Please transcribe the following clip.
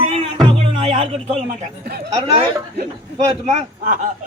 கூட நான் யாருக்கிட்ட சொல்ல மாட்டேன். அருணா, போயிட்டுமா?